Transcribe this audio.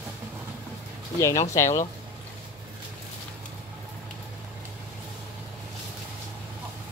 Về non xèo luôn.